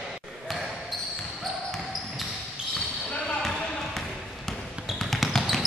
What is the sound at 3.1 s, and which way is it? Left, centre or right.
Basketball bounce, centre.